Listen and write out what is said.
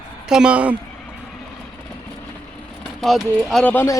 Tamam. Hadi arabanı.